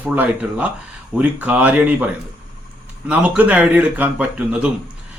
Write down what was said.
ആയിട്ടുള്ള ഒരു കാര്യമാണ് ഈ പറയുന്നത്. നമുക്ക് നേടിയെടുക്കാൻ പറ്റുന്നതും.